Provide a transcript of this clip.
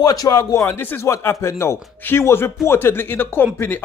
Watch what go on. This is what happened now. She was reportedly in the company